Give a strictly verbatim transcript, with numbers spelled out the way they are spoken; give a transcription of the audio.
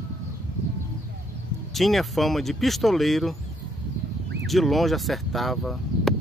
Tinha fama de pistoleiro, de longe acertava.